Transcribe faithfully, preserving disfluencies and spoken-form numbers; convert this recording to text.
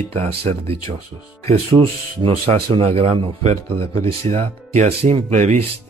A ser dichosos. Jesús nos hace una gran oferta de felicidad que a simple vista